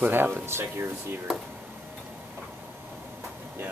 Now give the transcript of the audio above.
What happens. Check your receiver.